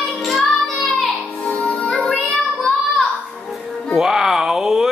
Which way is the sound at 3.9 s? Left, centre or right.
Centre.